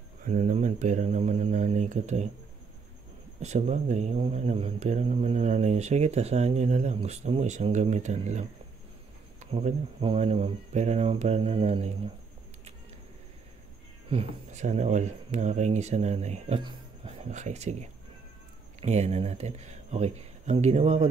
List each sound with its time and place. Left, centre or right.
0.2 s speech: right
3.3 s speech: right
14.0 s speech: right